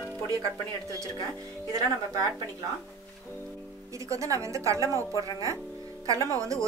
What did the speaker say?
பொடியை கட் பண்ணி எடுத்து வச்சுருக்கேன். இதெல்லாம் நம்ம இப்போ ஆட் பண்ணிக்கலாம். இதுக்கு வந்து நான் வந்து கடலை மாவு போடுறேங்க. கடலை மாவு வந்து